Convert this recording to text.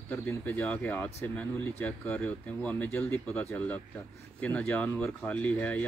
दिन पे जाके हाथ से मैनुअली चेक कर रहे होते हैं, वो हमें जल्दी पता चल जाता है कि ना जानवर खाली है या।